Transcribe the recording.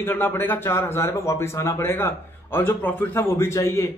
करना पड़ेगा, 4000 रुपये वापस आना पड़ेगा, और जो प्रॉफिट था वो भी चाहिए।